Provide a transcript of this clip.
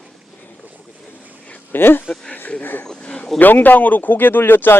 예? 명당으로 고개 돌렸자.